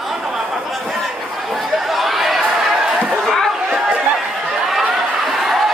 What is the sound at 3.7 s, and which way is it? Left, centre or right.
Chatter, right.